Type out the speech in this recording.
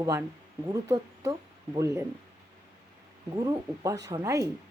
ভগবান গুরুতত্ত্ব বললেন, গুরু উপাসনাই।